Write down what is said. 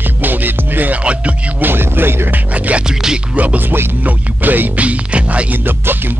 You want it now or do you want it later? I got three dick rubbers waiting on you, baby. I end up fucking.